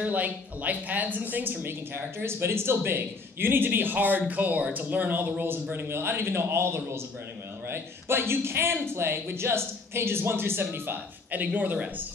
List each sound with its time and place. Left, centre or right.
0.0 s a woman's voice: right